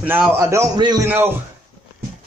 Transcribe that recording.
Now, I don't really know.